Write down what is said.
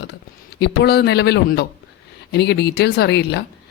ഇപ്പോൾ അത് നിലവിലുണ്ടോ? എനിക്ക് ഡീറ്റെയിൽസ് അറിയില്ല.